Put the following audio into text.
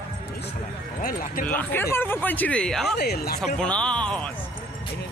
লাখের গল্প করছি রে। আরে, লাখের। সর্বনাশ।